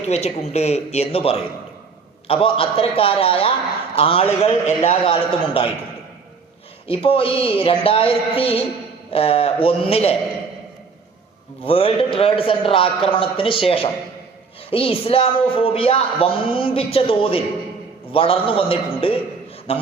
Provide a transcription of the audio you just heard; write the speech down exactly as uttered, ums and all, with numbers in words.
വെച്ചിട്ടുണ്ട് എന്ന് പറയുന്നുണ്ട്. അപ്പോൾ അത്തരക്കാരായ ആളുകൾ എല്ലാ കാലത്തും ഉണ്ടായിട്ടുണ്ട്. ഇപ്പോൾ ഈ രണ്ടായിരത്തി ഒന്നിലെ world trade centre ആക്രമണത്തിന് ശേഷം ഈ ഇസ്ലാമോഫോബിയ വമ്പിച്ച തോതിൽ വളർന്നു വന്നിട്ടുണ്ട്.